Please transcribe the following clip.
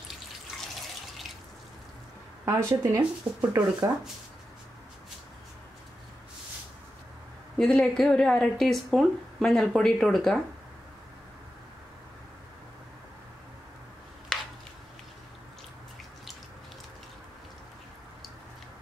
ആവശ്യത്തിന് ഉപ്പിട്ട് കൊടുക്കുക. ഇതിലേക്ക് ഒരു അര ടീസ്പൂൺ മഞ്ഞൾപ്പൊടി ഇട്ട് കൊടുക്കുക.